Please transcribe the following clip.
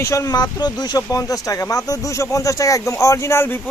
মাত্র 250 টাকা, মাত্র 250 টাকা, একদম অরিজিনাল।